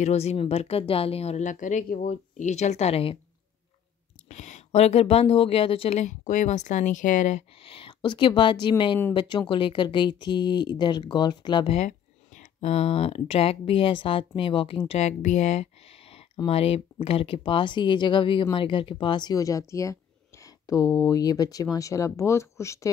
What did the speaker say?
रोज़ी में बरकत डालें और अल्लाह करे कि वो ये चलता रहे, और अगर बंद हो गया तो चलें कोई मसला नहीं, खैर है। उसके बाद जी मैं इन बच्चों को लेकर गई थी, इधर गोल्फ़ क्लब है, ट्रैक भी है साथ में, वॉकिंग ट्रैक भी है हमारे घर के पास ही, ये जगह भी हमारे घर के पास ही हो जाती है। तो ये बच्चे माशाल्लाह बहुत खुश थे।